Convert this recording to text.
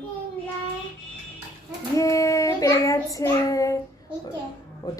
ইয়ে পেরে গেছে। ওটা।